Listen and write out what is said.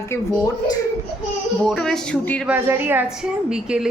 কালকে vote vote বেশ ছুটির বাজারই আছে বিকেলে।